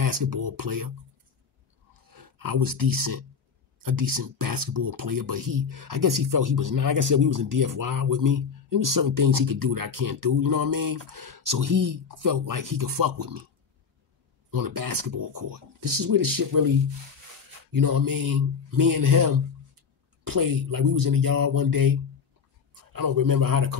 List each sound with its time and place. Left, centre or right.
0.0 s speech: right
2.0 s speech: right
14.5 s speech: right
17.7 s speech: right
22.9 s speech: right